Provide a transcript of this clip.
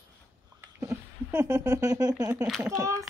There's